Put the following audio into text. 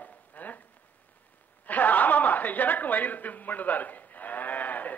ஆமாமா, எனக்கும் வயிறு திம்முன்னு தான் இருக்கு.